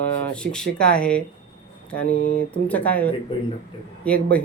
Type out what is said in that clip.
शिक्षिका आहे. आणि तुमचं काय? एक बहीण डॉक्टर. एक बहीण.